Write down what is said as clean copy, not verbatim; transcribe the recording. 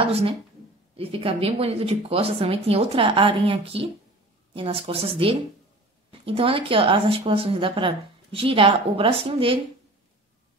Né? Ele fica bem bonito de costas também. Tem outra aranha aqui, né, nas costas dele. Então olha aqui, ó, as articulações, dá pra girar o bracinho dele.